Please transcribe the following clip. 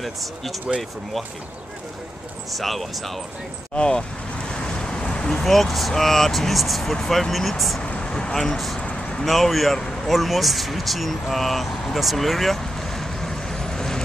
Minutes each way from walking. Sawa sawa. Oh. We've walked at least 45 minutes and now we are almost reaching industrial area.